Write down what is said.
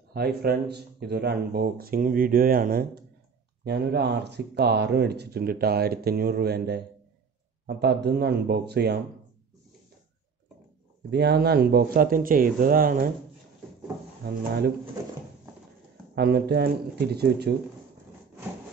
Hi friends, ഇതൊരു unboxing വീഡിയോയാണ്. ഞാനൊരു RC car മേടിച്ചിട്ടുണ്ട് കേട്ടോ, 1500 രൂപേന്റെ. അപ്പോൾ അതൊന്ന് അൺബോക്സ് ചെയ്യാം. ഇത് ഞാൻ അൺബോക്സ് ആദ്യം ചെയ്തതാണ്, എന്നാലും എന്നിട്ട് ഞാൻ തിരിച്ചു വെച്ചു.